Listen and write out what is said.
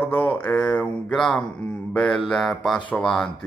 È un gran bel passo avanti.